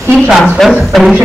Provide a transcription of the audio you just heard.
Heat transfers, pollution.